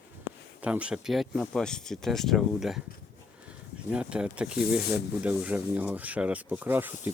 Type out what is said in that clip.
Там ще 5 на пасіці, теж треба буде зняти. А такий вигляд буде вже в нього, ще раз покрашу.